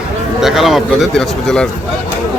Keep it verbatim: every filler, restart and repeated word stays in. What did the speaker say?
দেখালাম আপনাদের দিনাজপুর জেলার।